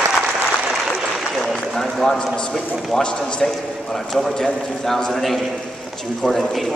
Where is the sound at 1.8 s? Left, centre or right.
Centre.